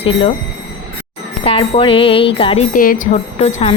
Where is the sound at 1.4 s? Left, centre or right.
Left.